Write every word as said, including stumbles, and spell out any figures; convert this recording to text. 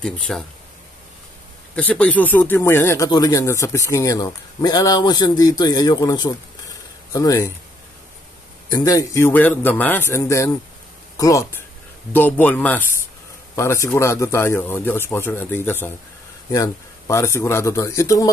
Siya. Kasi pag isusuotin mo yan, yan katulad yan, sa pisking yan, no? May allowance yan dito eh. Ayoko ng suot. Ano eh. And then, you wear the mask and then cloth. Double mask. Para sigurado tayo. O, hindi ako sponsor ng Adidas, ha. Yan. Para sigurado tayo. Itong